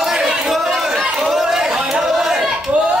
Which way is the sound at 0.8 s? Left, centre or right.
Centre.